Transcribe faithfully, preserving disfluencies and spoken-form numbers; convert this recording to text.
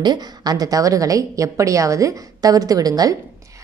அந்த தவறுகளை எப்படியாவது தவிர்த்து விடுங்கள்.